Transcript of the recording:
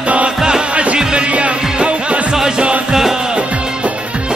Hecî Meryem ew mesaja te.